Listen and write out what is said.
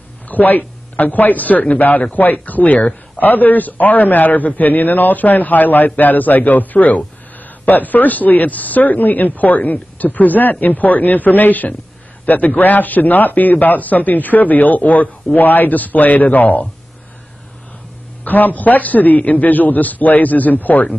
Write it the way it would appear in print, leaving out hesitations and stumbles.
I'm quite certain about or quite clear. Others are a matter of opinion, and I'll try and highlight that as I go through. But firstly, it's certainly important to present important information, that the graph should not be about something trivial or why display it at all. Complexity in visual displays is important.